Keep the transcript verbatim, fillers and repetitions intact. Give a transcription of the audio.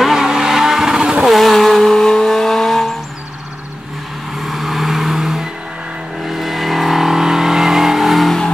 (no speech)